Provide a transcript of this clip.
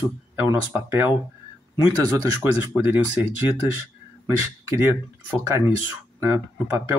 É o nosso papel. Muitas outras coisas poderiam ser ditas, mas queria focar nisso, né? No papel.